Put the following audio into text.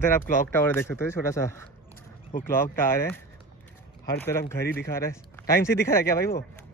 इधर आप clock tower देख सकते हो, छोटा सा वो क्लॉक टावर है। हर तरफ घर ही दिखा रहा है। टाइम से दिखा रहा है क्या भाई वो?